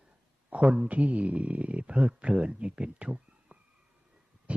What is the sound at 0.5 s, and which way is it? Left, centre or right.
Speech, right.